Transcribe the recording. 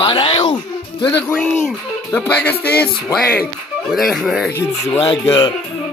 Bow down to the queen, the Pakistan swag with an American swagger.